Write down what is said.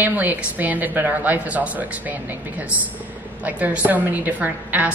Family expanded, but our life is also expanding because, like, there are so many different aspects.